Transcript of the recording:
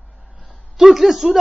Toutes les sunnas.